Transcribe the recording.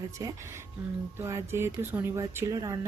আছে। তো আজ যেহেতু শনিবার ছিল, রান্না।